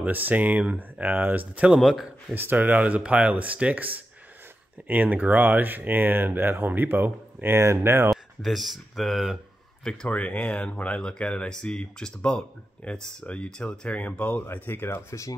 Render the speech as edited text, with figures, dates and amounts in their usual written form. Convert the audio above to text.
The same as the Tillamook. It started out as a pile of sticks in the garage and at Home Depot. And now the Victoria Ann, when I look at it, I see just a boat. It's a utilitarian boat. I take it out fishing.